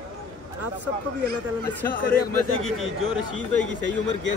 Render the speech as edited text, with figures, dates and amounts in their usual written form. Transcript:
आप सबको भी अल्लाह ताला। अच्छा, और एक मजे की चीज़ जो रशीद भाई की सही उम्र।